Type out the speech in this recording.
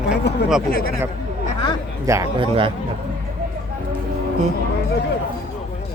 ครับว่าผูกนะครับ อยากเพิ่นว่าครับ